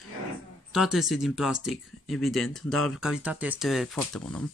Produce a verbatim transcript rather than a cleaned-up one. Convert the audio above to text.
Toate este din plastic, evident, dar calitatea este foarte bună.